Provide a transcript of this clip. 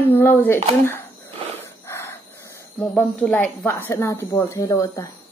Hung lou jeh chun mukbang chu light vahsetna kibol thei lou ata.